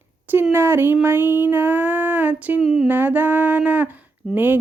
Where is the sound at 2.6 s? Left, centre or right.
Centre.